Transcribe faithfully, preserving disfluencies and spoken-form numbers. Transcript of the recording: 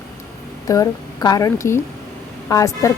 तर कारण की आज तर.